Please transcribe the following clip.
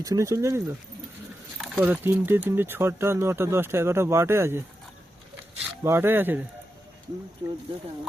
পিছনে চলে যাবি তো? কটা? 3টে, 3টে, 6টা, 9টা, 10টা, 11টা, 12টায় আছে, 12টায় আছে রে। 14টা।